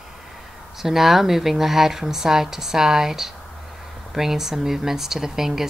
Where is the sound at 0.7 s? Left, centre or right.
Centre.